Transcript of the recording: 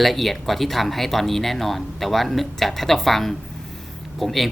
ละเอียดกว่าที่ทำให้ตอนนี้แน่นอน แต่ว่าถ้าจะฟัง ผมเอง